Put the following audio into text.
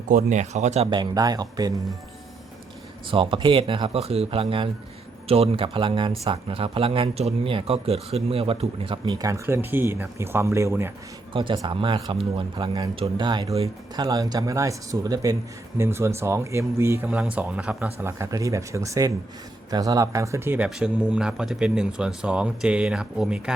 กลเนี่ยเขาก็จะแบ่งได้ออกเป็น 2 ประเภทนะครับ ก็คือพลังงานจลน์กับพลังงานศักย์นะครับ พลังงานจลน์เนี่ยก็เกิดขึ้นเมื่อวัตถุเนี่ยครับมีการเคลื่อนที่นะมีความเร็วเนี่ยก็จะสามารถคำนวณพลังงานจลน์ได้ โดยถ้าเรายังจำไม่ได้สูตรก็จะเป็น1ส่วน2 mv กำลัง2นะครับเนาะสำหรับการเคลื่อนที่แบบเชิงเส้น แต่สำหรับการเคลื่อนที่แบบเชิงมุมนะครับก็จะเป็น1ส่วน2 j นะครับโอเมก้า